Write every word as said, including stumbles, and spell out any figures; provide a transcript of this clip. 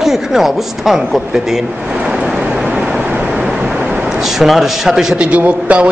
এখানে অবস্থান করতে দিন। শোনার সাথে সাথে যুবকটা।